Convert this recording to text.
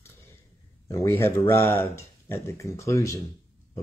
And we have arrived at the conclusion of